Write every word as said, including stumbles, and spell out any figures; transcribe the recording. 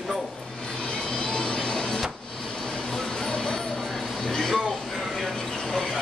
No. There you go.